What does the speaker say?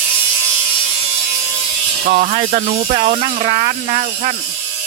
ก็ให้ตาหนูไปเอานั่งร้านนะทุกท่าน